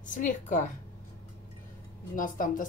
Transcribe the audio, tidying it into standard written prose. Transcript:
Слегка. У нас там.